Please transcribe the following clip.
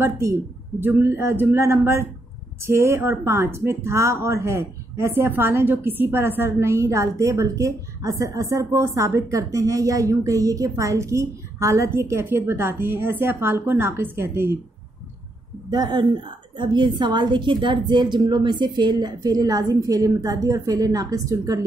3, जुमला नंबर 6 और 5 में था और है ऐसे अफ़आल हैं जो किसी पर असर नहीं डालते बल्कि असर को साबित करते हैं या यूँ कहिए कि फ़ाइल की हालत या कैफियत बताते हैं। ऐसे अफ़आल को नाकिस कहते हैं। अब ये सवाल देखिए, दर्ज ज़ैल जुमलों में से फ़ेल लाजिम, फ़ेल मुताद्दी और फ़ेल नाकिस चुनकर।